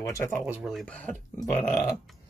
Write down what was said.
Which I thought was really bad. But.